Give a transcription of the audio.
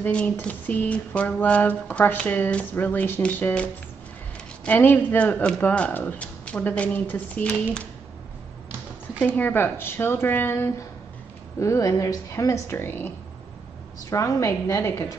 They need to see for love, crushes, relationships, any of the above. What do they need to see? Something here about children. Ooh, and there's chemistry. Strong magnetic attraction.